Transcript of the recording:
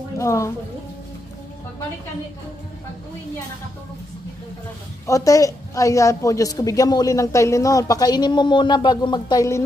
Oh. Pagbalik ka pag uwi niya, nakatulog, sakit daw talaga. O, te, ay po, Diyos ko, bigyan mo uli ng Tylenol. Pakainin mo muna bago mag-Tylenol.